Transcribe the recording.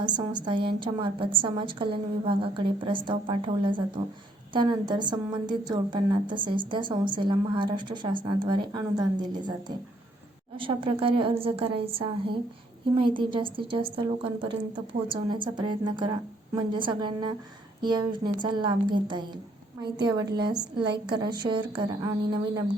संस्था यांच्यामार्फत समाज कल्याण विभागाकडे प्रस्ताव पाठवला जातो. त्यानंतर संबंधित जोडप्यांना तसेच त्या संस्थेला महाराष्ट्र शासनाद्वारे अनुदान दिले जाते. अशा प्रकारे अर्ज करायचा आहे. ही माहिती जास्तीत जास्त लोकांपर्यंत पोहोचवण्याचा प्रयत्न करा, म्हणजे सगळ्यांना या योजनेचा लाभ घेता येईल. माहिती आवडल्यास लाईक करा, शेअर करा आणि नवीन अपडेट.